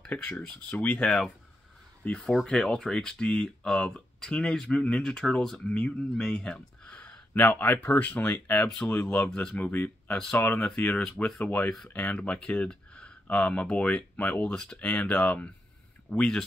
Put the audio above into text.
Pictures. So we have the 4K UltraHD of Teenage Mutant Ninja Turtles Mutant Mayhem. Now, I personally absolutely loved this movie. I saw it in the theaters with the wife and my kid, my boy, my oldest, and we just